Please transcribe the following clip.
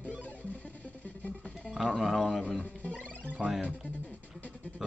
I don't know how long I've been playing.